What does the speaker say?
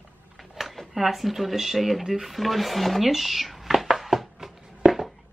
Era assim toda cheia de florzinhas.